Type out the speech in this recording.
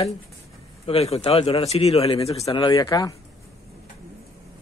Lo que les contaba del Dollar City y los elementos que están a la de acá.